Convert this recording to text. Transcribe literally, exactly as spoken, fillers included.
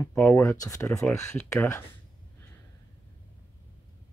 Bauen hat es auf dieser Fläche gegeben.